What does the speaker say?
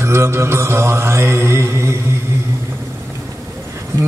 Hương khói.